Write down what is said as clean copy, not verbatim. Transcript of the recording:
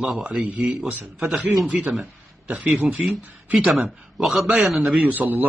الله عليه وسلم. فتخفيف في تمام، تخفيف في تمام. وقد بين النبي صلى الله